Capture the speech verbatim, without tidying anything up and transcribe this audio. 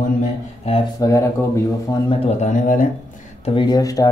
में ऐप्स वगैरह को वीवो फ़ोन में तो बताने वाले हैं। तो वीडियो स्टार्ट।